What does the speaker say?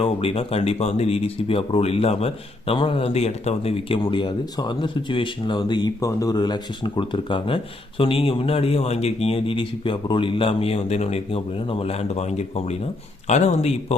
அப்படின்னா கண்டிப்பாக வந்து டிடிசிபி அப்ரூவல் இல்லாமல் நம்மளால் வந்து இடத்த வந்து விற்க முடியாது. ஸோ அந்த சுச்சுவேஷனில் வந்து இப்போ வந்து ஒரு ரிலாக்ஸேஷன் கொடுத்துருக்காங்க. ஸோ நீங்கள் முன்னாடியே வாங்கியிருக்கீங்க, டிடிசிபி அப்ரூவல் இல்லாமையே வந்து என்ன பண்ணியிருக்கீங்க அப்படின்னா நம்ம லேண்ட் வாங்கியிருக்கோம் அப்படின்னா அதை வந்து இப்போ